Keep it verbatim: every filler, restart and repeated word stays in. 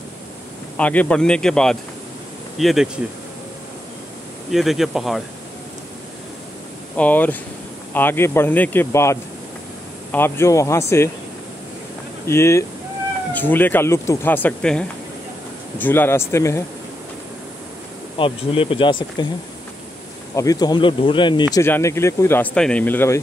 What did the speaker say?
आगे बढ़ने के बाद ये देखिए, ये देखिए पहाड़। और आगे बढ़ने के बाद आप जो वहाँ से ये झूले का लुत्फ़ उठा सकते हैं। झूला रास्ते में है, आप झूले पे जा सकते हैं। अभी तो हम लोग ढूंढ रहे हैं नीचे जाने के लिए, कोई रास्ता ही नहीं मिल रहा भाई।